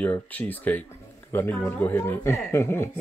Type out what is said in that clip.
Your cheesecake. I knew you wanted to go ahead and eat.